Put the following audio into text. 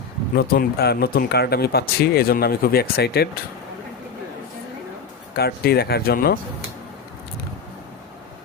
নতুন নতুন কার্ড আমি পাচ্ছি, এজন্য আমি খুবই এক্সাইটেড কার্ডটি দেখার জন্য।